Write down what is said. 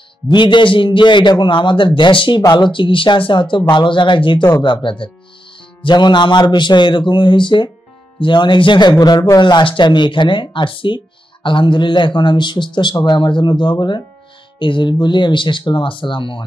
বিদেশ ইন্ডিয়া এটা কোনো, আমাদের দেশেই ভালো চিকিৎসা আছে, হয়তো ভালো জায়গায় যেতে হবে আপনাদের। যেমন আমার বিষয় এরকমই হয়েছে যে অনেক জায়গায় ঘোরার পরে লাস্টে আমি এখানে আসছি, আলহামদুলিল্লাহ এখন আমি সুস্থ। সবাই আমার জন্য দোয়া বলেন। এই বলি আমি শেষ করলাম। আসসালামু।